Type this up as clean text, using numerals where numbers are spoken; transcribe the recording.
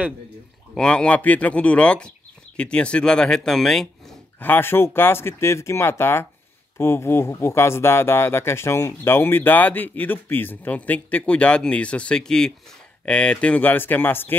Uma Pietrain com Duroc, que tinha sido lá da gente também, rachou o casco e teve que matar por causa da questão da umidade e do piso. Então tem que ter cuidado nisso. Eu sei que tem lugares que é mais quente.